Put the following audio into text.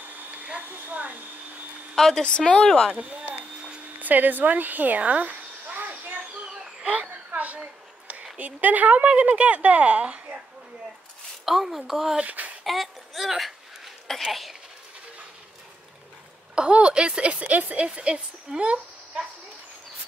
Not this one. Oh, the small one. Yeah. So there's one here. Oh, careful. Then how am I gonna get there? Careful, yeah. Oh my god. Okay. Oh, it's more.